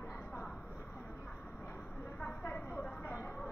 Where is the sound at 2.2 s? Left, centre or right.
Left.